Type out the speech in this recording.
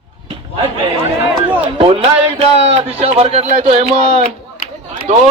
पुन्हा एकदा दिशा भरकटलाय तो हेमंत. दोन.